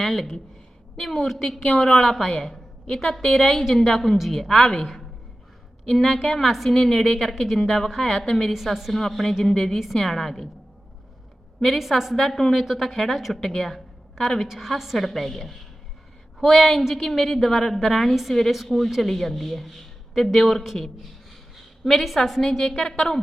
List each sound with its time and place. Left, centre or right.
0.0 s a woman's voice: centre
1.5 s a woman's voice: left; by 6.7 s centre
6.7 s a woman's voice: centre
8.5 s a woman's voice: centre
8.9 s a woman's voice: centre
9.7 s a woman's voice: centre
11.6 s speech: centre
12.1 s a woman's voice: centre
13.4 s speech: centre
14.4 s a woman's voice: centre
18.1 s speech: centre
21.8 s a woman's voice: centre